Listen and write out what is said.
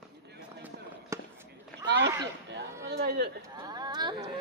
あ、惜しい。いや、まだ大丈夫。